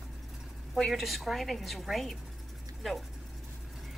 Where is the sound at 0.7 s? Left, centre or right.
Centre.